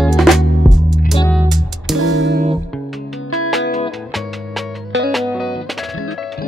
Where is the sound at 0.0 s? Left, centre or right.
Centre.